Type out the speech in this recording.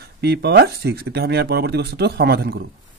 P power 6। এতিয়া আমি ইয়াৰ পৰৱৰ্তী প্ৰশ্নটো সমাধান কৰোঁ।